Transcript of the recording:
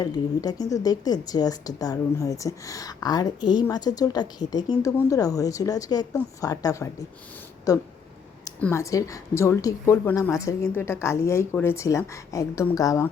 আর গ্রেভিটা কিন্তু দেখতে জাস্ট দারুণ হয়েছে। আর এই মাছের ঝোলটা খেতে কিন্তু বন্ধুরা হয়েছিল আজকে একদম ফাটাফাটি। তো মাছের ঝোল ঠিক বলবো না, মাছের কিন্তু এটা কালিয়াই করেছিলাম, একদম গা।